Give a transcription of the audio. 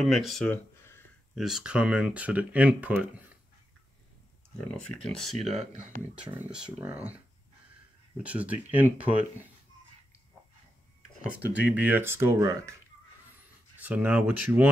Mixer is coming to the input. I don't know if you can see that. Let me turn this around. Which is the input of the dbx GoRack. So now what you want